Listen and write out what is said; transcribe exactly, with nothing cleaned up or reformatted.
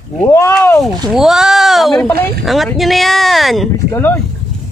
Wow! Wow! Dami rin pala eh. Angat nyo na yan. Praise the Lord.